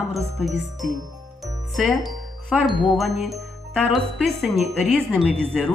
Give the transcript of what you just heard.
Розповісти. Це фарбовані та розписані різними візерунками.